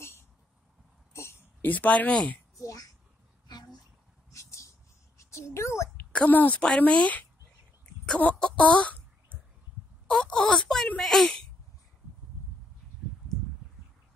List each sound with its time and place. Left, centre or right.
1.1 s a sound: left
1.6 s a woman's voice: left
2.6 s a child's voice: left
3.4 s a sound: left
4.3 s a sound: left
6.1 s a woman's voice: left
7.8 s throat clearing: centre
8.2 s speech: centre
10.0 s speech: centre